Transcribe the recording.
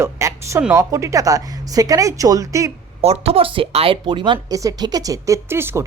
109 কোটি টাকা, সেখানেই চলতি অর্থবর্ষে আয়ের পরিমাণ এসে ঠেকেছে 33 কোটি।